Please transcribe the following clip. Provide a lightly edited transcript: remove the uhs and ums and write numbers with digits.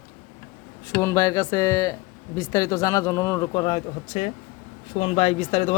সুমন ভাইয়ের কাছে বিস্তারিত জানার জন্য অনুরোধ করা হচ্ছে। সুমন ভাই বিস্তারিত।